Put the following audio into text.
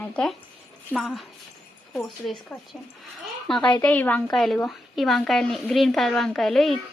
అయితే మా ఫ్రూట్స్ తీసుకొచ్చాను. మాకైతే ఈ వంకాయలు, ఈ వంకాయల్ని గ్రీన్ కలర్ వంకాయలు.